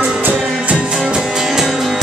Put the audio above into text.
Dancing to the